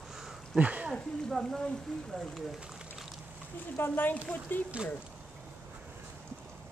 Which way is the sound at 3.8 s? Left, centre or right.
Left.